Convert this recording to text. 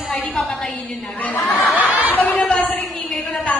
Heidi, papatayin niyo na. Ganun. So, pag binabasa yung email ko,